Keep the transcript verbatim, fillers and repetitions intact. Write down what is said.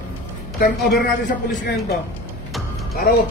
Turn over natin sa pulis ngayon to. Para wag.